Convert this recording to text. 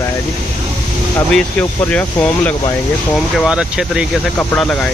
है जी। अभी इसके ऊपर जो है फोम लगवाएंगे, फोम के बाद अच्छे तरीके से कपड़ा लगाएंगे।